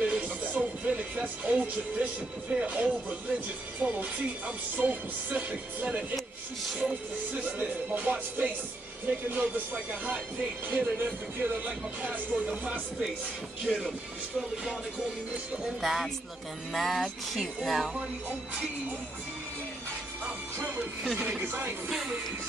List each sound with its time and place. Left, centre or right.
0.0 s music: right
2.5 s speech: right
10.7 s speech: right
12.0 s music: right
13.7 s music: centre
15.8 s music: centre
21.4 s speech: right
21.8 s music: centre